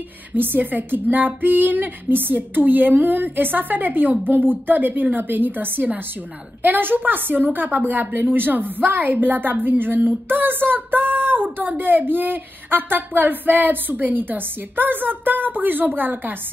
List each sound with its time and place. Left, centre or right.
0.3 s a woman's voice: right